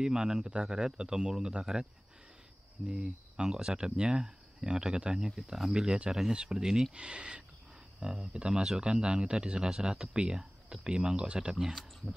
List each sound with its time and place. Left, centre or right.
0.0 s speech: centre
2.9 s speech: centre